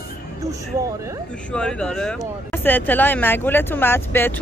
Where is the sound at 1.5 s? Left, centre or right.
Centre.